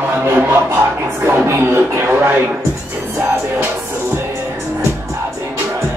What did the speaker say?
I know my pockets gon' be looking right. 'Cause I've been hustling, I've been grinding.